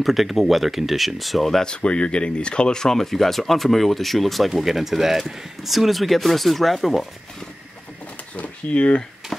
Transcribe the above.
Unpredictable weather conditions. So that's where you're getting these colors from. If you guys are unfamiliar with what the shoe looks like, we'll get into that as soon as we get the rest of this wrapper off. So here,